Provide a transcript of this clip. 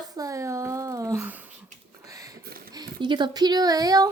이게 다 필요해요?